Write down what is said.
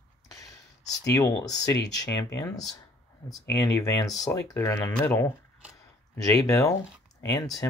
Steel City Champions. That's Andy Van Slyke there in the middle. J. Bell and Tim.